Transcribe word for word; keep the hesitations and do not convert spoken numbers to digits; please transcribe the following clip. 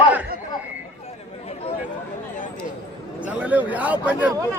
చల్లలేవు. ಯಾವ పని.